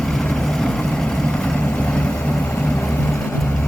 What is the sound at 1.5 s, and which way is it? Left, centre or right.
Vehicle, left.